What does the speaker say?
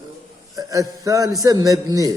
Es-salise mebni.